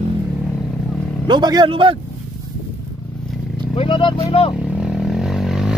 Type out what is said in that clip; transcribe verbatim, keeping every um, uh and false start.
Lubag yan, lubag! Builo doon, builo!